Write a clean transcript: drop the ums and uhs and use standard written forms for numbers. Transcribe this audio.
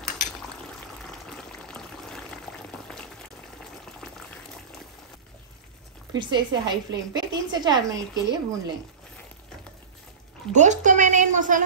फिर से इसे हाई फ्लेम पे 3 से 4 मिनट के लिए भून लें। गोश्त को मैंने इन मसालों